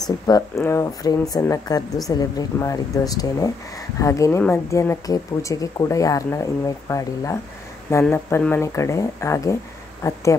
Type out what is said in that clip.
ಸ್ವಲ್ಪ ಫ್ರೆಂಡ್ಸನ್ನು ಕರೆದು ಸೆಲೆಬ್ರೇಟ್ ಮಾಡಿದ್ದು ಅಷ್ಟೇ. ಹಾಗೆಯೇ ಮಧ್ಯಾಹ್ನಕ್ಕೆ ಪೂಜೆಗೆ ಕೂಡ ಯಾರನ್ನ ಇನ್ವೈಟ್ ಮಾಡಿಲ್ಲ. ನನ್ನಪ್ಪನ ಮನೆ ಕಡೆ ಹಾಗೆ ಅತ್ತೆ.